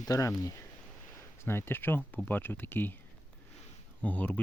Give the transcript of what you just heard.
Даремні. Знаєте що? Побачив такий горб.